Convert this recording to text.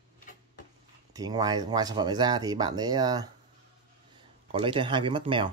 Thì ngoài sản phẩm này ra thì bạn ấy có lấy thêm hai viên mắt mèo.